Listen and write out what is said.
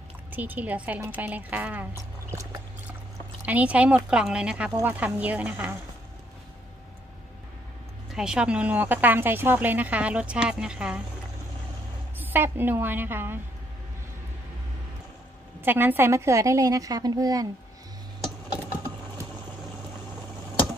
ที่เหลือใส่ลงไปเลยค่ะ อันนี้ใช้หมดกล่องเลยนะคะ เพราะว่าทำเยอะนะคะ ใครชอบนัวๆก็ตามใจชอบเลยนะคะ รสชาตินะคะ แซ่บนัวนะคะ จากนั้นใส่มะเขือได้เลยนะคะเพื่อนๆ